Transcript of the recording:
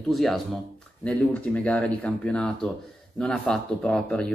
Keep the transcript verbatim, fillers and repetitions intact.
Entusiasmo. Nelle ultime gare di campionato non ha fatto proprio.